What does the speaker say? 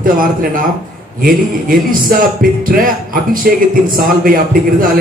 வாரத்தில் நாம் எலிசா பெற்ற அபிஷேகத்தின் சால்வை அப்படிங்கிறது.